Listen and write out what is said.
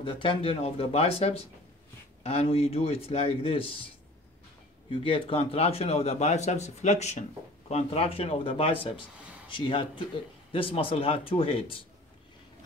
The tendon of the biceps, and we do it like this. You get contraction of the biceps, flexion, contraction of the biceps. She had two, this muscle had two heads.